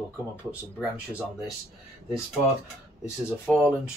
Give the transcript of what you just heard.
We'll come and put some branches on this pod. This is a fallen